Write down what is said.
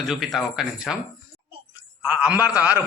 చూపిస్తా ఒక్క నిమిషం. అంబాడతావారు.